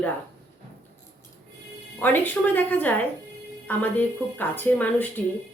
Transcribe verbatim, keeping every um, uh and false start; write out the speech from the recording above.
অনেক সময় দেখা যায় আমাদের খুব কাছের মানুষটি।